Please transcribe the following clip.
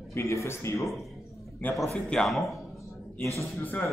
Quindi è festivo, ne approfittiamo in sostituzione.